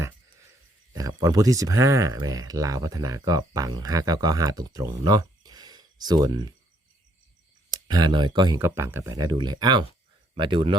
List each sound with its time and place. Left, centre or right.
0.9 s speech: centre
7.7 s speech: centre